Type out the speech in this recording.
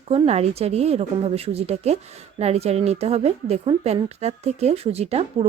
নাড়ি চাড়িয়ে এরকমভাবে সুজিটাকে নাড়ি চাড়িয়ে নিতে হবে। দেখুন প্যানটার থেকে সুজিটা পুরো।